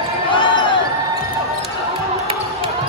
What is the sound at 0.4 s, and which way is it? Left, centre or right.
Basketball bounce, centre.